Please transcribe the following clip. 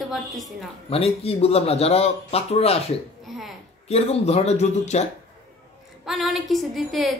পারতেছি না। মানে কি বুঝলাম না, যারা পাত্ররা আসে, হ্যাঁ, কিরকম ধরনের যৌতুক চায়? মানে অনেক কিছু দিতে।